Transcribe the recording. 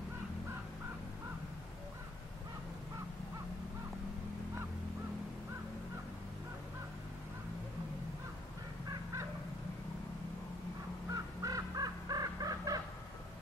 (no speech)